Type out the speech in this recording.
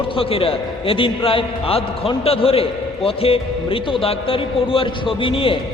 সমর্থকেরা। এদিন প্রায় আধ ঘন্টা ধরে পথে মৃত ডাক্তারি পড়ুয়ার ছবি নিয়ে।